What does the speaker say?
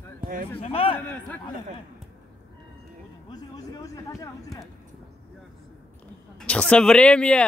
Chiqsa время.